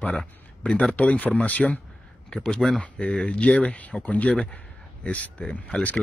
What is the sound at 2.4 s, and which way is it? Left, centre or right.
Speech, centre.